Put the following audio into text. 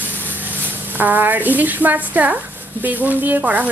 আর ইলিশ মাছটা বেগুন দিয়ে করা।